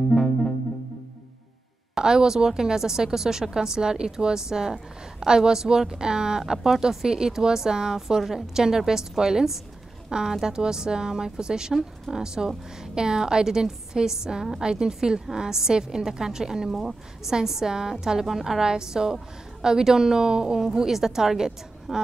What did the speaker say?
I was working as a psychosocial counselor. It was I was work a part of it. It was for gender-based violence. That was my position. So I didn't feel safe in the country anymore since Taliban arrived. So we don't know who is the target.